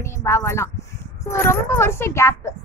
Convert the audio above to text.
பாவாலாம். So ரொம்ப வருஷம் gap.